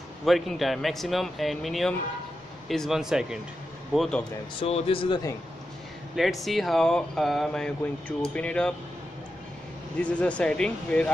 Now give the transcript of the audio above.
Working time maximum and minimum is 1 second, both of them. So this is the thing. Let's see how am I going to open it up. This is a setting where